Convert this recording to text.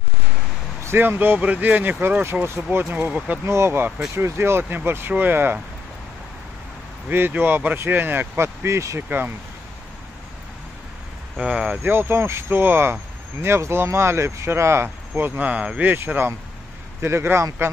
Всем добрый день и хорошего субботнего выходного. Хочу сделать небольшое видеообращение к подписчикам. Дело в том, что мне взломали вчера поздно вечером телеграм-канал.